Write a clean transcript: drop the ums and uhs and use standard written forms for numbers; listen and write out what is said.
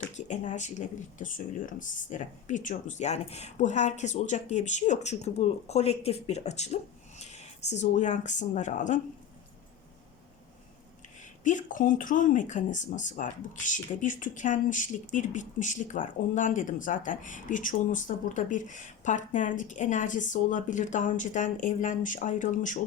Enerjiyle birlikte söylüyorum sizlere. Birçoğunuz, yani bu herkes olacak diye bir şey yok. Çünkü bu kolektif bir açılım. Size uyan kısımları alın. Bir kontrol mekanizması var bu kişide. Bir tükenmişlik, bir bitmişlik var. Ondan dedim zaten birçoğunuzda burada bir partnerlik enerjisi olabilir. Daha önceden evlenmiş, ayrılmış.